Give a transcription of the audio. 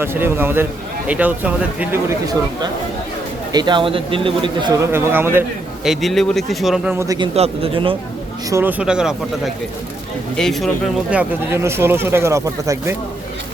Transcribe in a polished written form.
সরাসরি। এবং আমাদের এটা হচ্ছে আমাদের দিল্লি বুটিক্সের শোরুমটা, এটা আমাদের দিল্লি বুটিক্সের শোরুম। এবং আমাদের এই দিল্লি বুটিক্সের শোরুমটার মধ্যে কিন্তু আপনাদের জন্য 1600 টাকার অফারটা থাকবে। এই শোরুমটার মধ্যে আপনাদের জন্য 1600 টাকার অফারটা থাকবে।